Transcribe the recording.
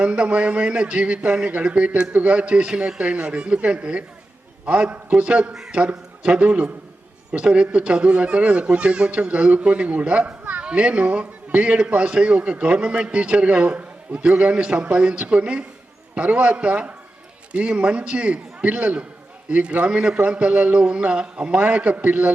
ఆనందమయమైన జీవితాన్ని గడిపేటట్టుగా చేసినట్టు అయినాడు. ఎందుకంటే ఆ కొస చదువులు, కొసరెత్తు చదువులు అంటారు కదా, కొంచెం కొంచెం చదువుకొని కూడా నేను బీఎడ్ పాస్ అయ్యి ఒక గవర్నమెంట్ టీచర్గా ఉద్యోగాన్ని సంపాదించుకొని తర్వాత ఈ మంచి పిల్లలు, ఈ గ్రామీణ ప్రాంతాలలో ఉన్న అమాయక పిల్లలు.